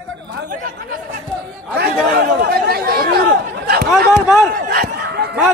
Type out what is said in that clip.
मार मार मार।